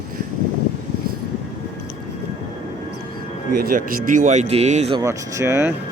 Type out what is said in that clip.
Tu jedzie jakiś BYD, zobaczcie.